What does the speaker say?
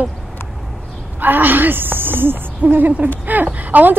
I want.